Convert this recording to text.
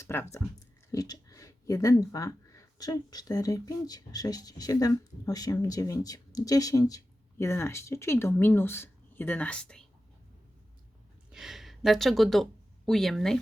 Sprawdzam. Liczę. 1, 2, 3, 4, 5, 6, 7, 8, 9, 10, 11, czyli do minus 11. Dlaczego do ujemnej?